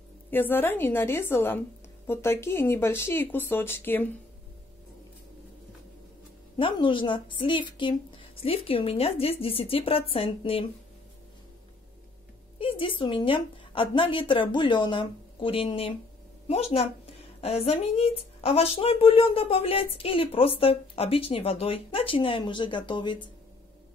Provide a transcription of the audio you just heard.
Я заранее нарезала вот такие небольшие кусочки. Нам нужно сливки. Сливки у меня здесь 10-процентные. И здесь у меня 1 литра бульона куриный. Можно заменить овощной бульон, добавлять или просто обычной водой. Начинаем уже готовить.